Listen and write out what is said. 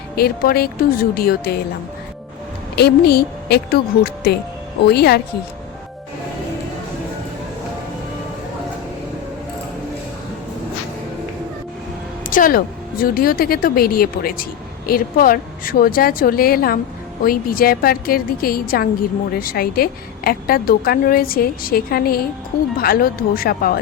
এরপরে একটু জুডিওতে এলাম, এমনি একটু ঘুরতে, ওই আর কি। চলো জুডিও থেকে তো বেরিয়ে পড়েছি, এরপর সোজা চলে এলাম ওই বিজয় পার্কের দিকেই জাঙ্গির মোড়ের সাইডে একটা দোকান রয়েছে, সেখানে খুব ভালো ধোসা পাওয়া।